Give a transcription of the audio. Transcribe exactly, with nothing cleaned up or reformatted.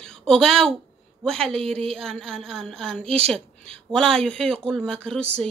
Ogaaw, waxaa la yidhi aan aan aan aan ii sheeg, walaa yuxiiqu lmakru.